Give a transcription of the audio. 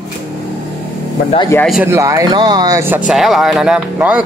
Mình đã vệ sinh lại nó sạch sẽ lại nè anh em. Nói.